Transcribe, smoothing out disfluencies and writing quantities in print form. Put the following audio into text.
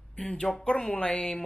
Joker mulai.